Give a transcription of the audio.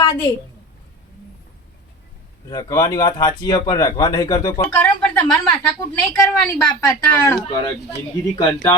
દે. રખવાની વાત સાચી હે, પણ રખવા નહીં કરતો પણ. કરો પણ તમારે માથાકૂટ નહીં કરવાની બાપા તાણ. શું કરે, જિંદગીથી કંટાળ.